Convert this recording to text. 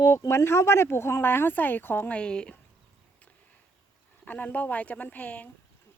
กเหมือนเฮาบ่ได้ปลูกของหลายเฮาใส่ของไอ้ อันนั้นบ่ไหวจะมันแพง